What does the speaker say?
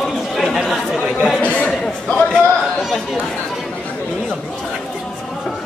耳がめっちゃ腫れてる。